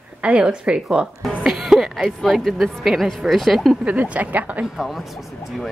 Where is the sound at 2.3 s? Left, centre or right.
Centre.